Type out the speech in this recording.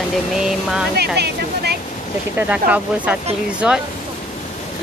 Dia memang cantik. So kita dah cover satu resort.